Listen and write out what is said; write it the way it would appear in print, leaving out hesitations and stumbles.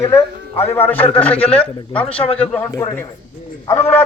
গেলে, আমি মানুষের কাছে গেলে মানুষ আমাকে গ্রহণ করে নেবে। আমি কোনো।